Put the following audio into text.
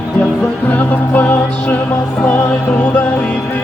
Я за ґратом твоя очима знайду, де.